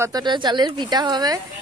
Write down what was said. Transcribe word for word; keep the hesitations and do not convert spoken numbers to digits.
কতটা চালের পিঠা হবে।